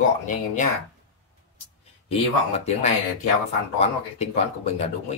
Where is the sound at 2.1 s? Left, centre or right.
Centre.